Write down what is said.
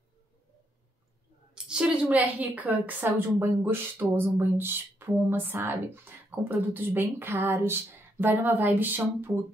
Cheiro de mulher rica que saiu de um banho gostoso, um banho de espuma, sabe? Com produtos bem caros. Vai numa vibe shampoo.